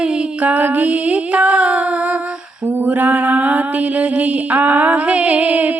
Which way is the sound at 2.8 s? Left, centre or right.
Right.